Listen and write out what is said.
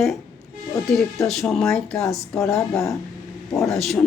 অতিরিক্ত সময় কাজ করা বা পড়াশোনা।